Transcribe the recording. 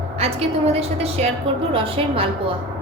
আজকে তোমাদের সাথে শেয়ার করব রসের মালপোয়া।